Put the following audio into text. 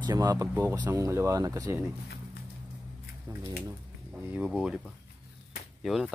Siya makapag-focus ng maliwanag kasi yan eh. May ano, ibubuli pa. Yun.